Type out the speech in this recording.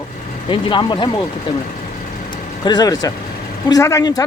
엔진 한번 해먹었기 때문에. 그래서 그렇죠. 우리 사장님 잘.